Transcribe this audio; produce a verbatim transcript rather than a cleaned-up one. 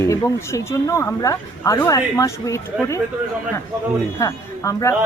এবং সেই জন্য আমরা আরও এক মাস ওয়েট করে, হ্যাঁ হ্যাঁ আমরা।